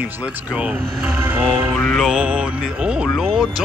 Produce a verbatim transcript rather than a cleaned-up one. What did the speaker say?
Let's go. Oh, Lord. Oh, Lord.